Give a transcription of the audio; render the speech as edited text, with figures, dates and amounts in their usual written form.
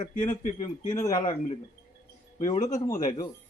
3च ppm, 3च घाला मिलीग्राम. मग एवढं कसं मोजायचं हो?